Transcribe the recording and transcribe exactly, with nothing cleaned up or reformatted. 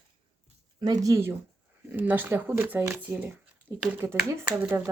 надію на шляху до цієї цілі. І тільки тоді все буде.